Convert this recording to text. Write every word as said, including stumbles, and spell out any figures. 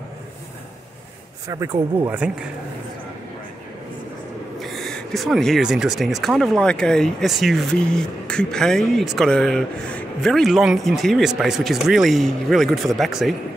Fabric or wool, I think. This one here is interesting. It's kind of like a S U V coupe. It's got a very long interior space, which is really, really good for the back seat.